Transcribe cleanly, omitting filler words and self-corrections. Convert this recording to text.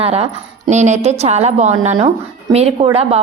నేనైతే చాలా బాగున్నాను. మీరు కూడా.